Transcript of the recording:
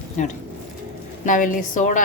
ನೋಡಿ, ನಾವಿಲ್ಲಿ ಸೋಡಾ.